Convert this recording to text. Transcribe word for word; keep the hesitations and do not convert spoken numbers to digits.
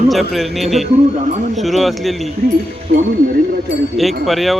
यांच्या प्रेरणेने सुरू असलेली एक पर्यावरण.